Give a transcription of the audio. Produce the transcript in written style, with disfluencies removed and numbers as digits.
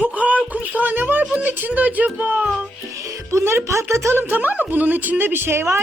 Çok ağır kumsal, ne var bunun içinde acaba? Bunları patlatalım, tamam mı? Bunun içinde bir şey var.